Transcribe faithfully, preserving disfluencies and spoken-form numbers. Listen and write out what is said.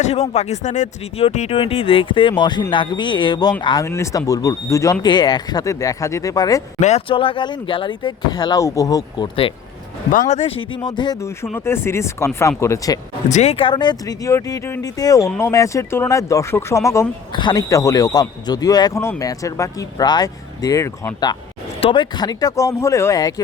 এবং পাকিস্তানের তৃতীয় টি টোয়েন্টি দেখতে মহসিন নাকভি এবং আমিনুল ইসলাম বুলবুল দুজনকে একসাথে দেখা যেতে পারে ম্যাচ চলাকালীন গ্যালারিতে খেলা উপভোগ করতে। বাংলাদেশ ইতিমধ্যে দুই শূন্যতে সিরিজ কনফার্ম করেছে, যে কারণে তৃতীয় টি টোয়েন্টিতে অন্য ম্যাচের তুলনায় দর্শক সমাগম খানিকটা হলেও কম। যদিও এখনও ম্যাচের বাকি প্রায় দেড় ঘন্টা, তবে খানিকটা কম হলেও একে।